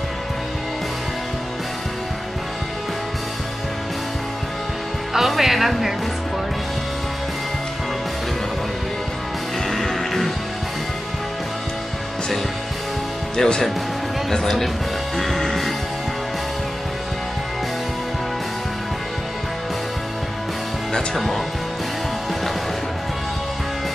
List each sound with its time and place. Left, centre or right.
5.1 s speech: centre
9.7 s music: centre
13.4 s speech: centre
15.1 s music: centre